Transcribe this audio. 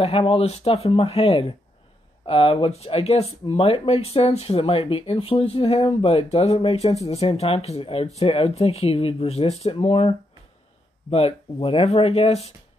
I have all this stuff in my head. Which I guess might make sense because it might be influencing him, but it doesn't make sense at the same time because I would think he would resist it more. But whatever, I guess.